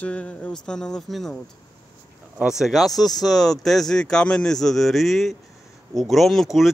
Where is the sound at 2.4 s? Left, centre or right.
Centre.